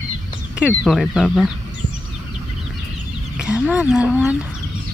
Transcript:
Good boy, Bubba. Come on, little one.